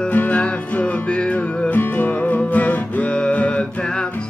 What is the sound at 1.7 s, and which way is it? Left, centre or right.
Music, left.